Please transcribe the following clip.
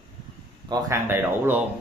Có khăn đầy đủ luôn.